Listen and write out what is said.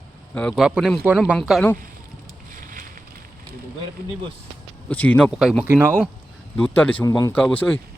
Gwapo ni mo kuan bangka no. Dugay na pud ni boss. O sino pa kayo makina oh. Duta di siyang bangka boss oy.